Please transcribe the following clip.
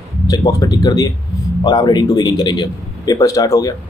Check box पर टिक कर दिए और आप ready to begin करेंगे। अब पेपर स्टार्ट हो गया।